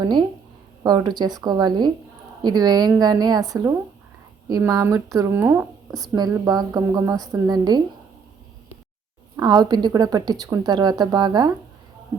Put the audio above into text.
Powder చేసుకోవాలి. ఇది వేయంగానే అసలు ఈ మామిడి తురుము స్మెల్ బాగా గమగమ వస్తుందండి. ఆవు పిండి కూడా పట్టించుకున్న తర్వాత బాగా.